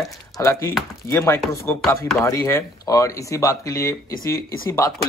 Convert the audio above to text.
हालांकि ये माइक्रोस्कोप काफ़ी भारी है और इसी बात के लिए इसी बात को।